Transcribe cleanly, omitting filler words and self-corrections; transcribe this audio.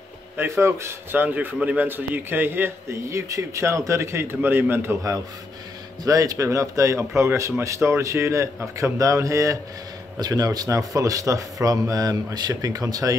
Hey folks, it's Andrew from Money Mental UK here, the YouTube channel dedicated to money and mental health. Today it's a bit of an update on progress of my storage unit. I've come down here. As we know, it's now full of stuff from my shipping container.